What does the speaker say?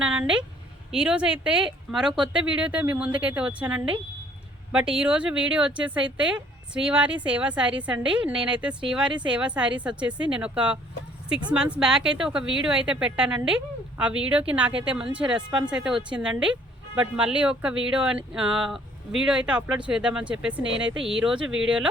అండి. ఈరోజు అయితే మరో కొత్త వీడియోతో మీ ముందుకైతే వచ్చానండి. బట్ ఈరోజు వీడియో వచ్చేసి అయితే శ్రీవారి సేవా శారీస్ అండి. నేనైతే శ్రీవారి సేవా శారీస్ వచ్చేసి నేను ఒక 6 మంత్స్ బ్యాక్ అయితే ఒక వీడియో అయితే పెట్టానండి. ఆ వీడియోకి నాకైతే మంచి రెస్పాన్స్ అయితే వచ్చిందండి. బట్ మళ్ళీ ఒక వీడియో అయితే అప్లోడ్ చేద్దామని చెప్పేసి నేనైతే ఈరోజు వీడియోలో.